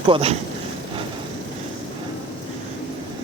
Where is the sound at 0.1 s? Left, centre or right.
Right.